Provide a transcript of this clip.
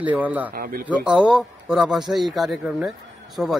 लेवाला। हाँ, बिल्कुल। जो आओ और आप से ये कार्यक्रम ने शोभा।